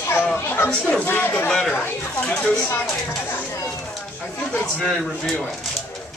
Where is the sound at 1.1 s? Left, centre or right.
Left.